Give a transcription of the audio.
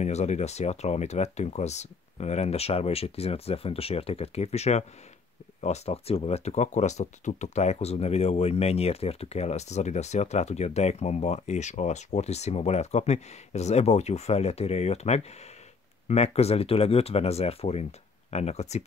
Az Adidas Jatra, amit vettünk, az rendes árba is egy 15 000 forintos értéket képvisel. Azt akcióba vettük akkor, azt ott tudtok tájékozódni a videóból, hogy mennyiért értük el ezt az Adidas Jatrát, ugye a Deichmannba és a Sportissimo-ba lehet kapni. Ez az About You felületére jött meg. Megközelítőleg 50 000 forint ennek a cipőnek.